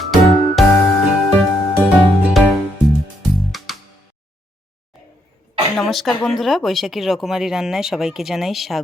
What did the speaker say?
নমস্কার বন্ধুরা, বৈশাখীর রকমারি রান্নায় সবাইকে জানাই স্বাগত।